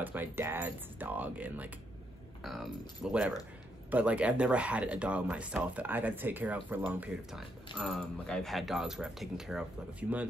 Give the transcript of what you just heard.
It's my dad's dog and like, whatever. But like I've never had a dog myself that I got to take care of for a long period of time. Like I've had dogs where I've taken care of for like a few months.